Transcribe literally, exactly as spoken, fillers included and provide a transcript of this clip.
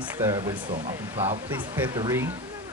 Mister Boonsong Oppencloud, please pave the ring.